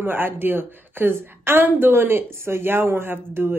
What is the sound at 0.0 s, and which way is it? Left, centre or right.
A woman's voice, right.